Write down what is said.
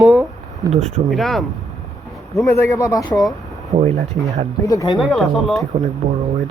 দুষ্টুমি। রাম রুমে জায়গা বা বাসো। ওই লাঠি নিয়ে হাঁটবে। তুমি তো ঘাইমা গেলা, চলো। থেকে অনেক বড়।